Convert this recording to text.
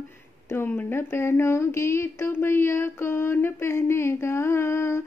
तुम न पहनोगी तो भैया कौन पहनेगा।